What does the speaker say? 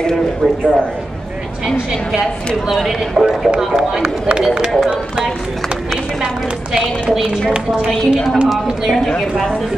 Return. Attention guests who loaded in parking lot 1 to the visitor complex, please remember to stay in the bleachers until you get the all clear that your bus is